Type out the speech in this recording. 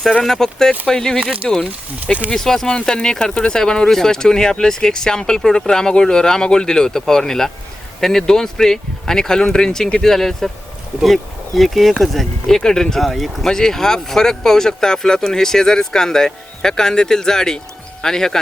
सरांना फक्त एक पहिली व्हिजिट देऊन एक विश्वास म्हणून त्यांनी खरतोडे साहेबांवर विश्वास ठेवून हे आपलं एक सॅम्पल प्रोडक्ट रामागोल्ड दिलं होतं फवारणीला. त्यांनी दोन स्प्रे आणि खालून ड्रेंचिंग किती झाले सर? एकच झाली. एक ड्रेंचिंग. हा, एकच. म्हणजे हा फरक पाहू शकता अफलातून. हे शेजारीच कांदा आहे, ह्या कांद्यातील जाडी आणि ह्या.